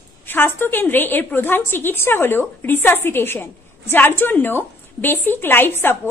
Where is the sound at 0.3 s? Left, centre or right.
Left.